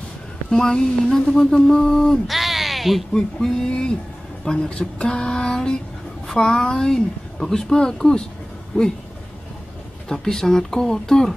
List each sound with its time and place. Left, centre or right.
0.5 s speech: centre
2.2 s a sound: centre
3.1 s speech: centre
10.0 s speech: centre